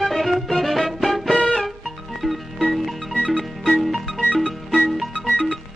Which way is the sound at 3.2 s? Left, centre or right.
Left.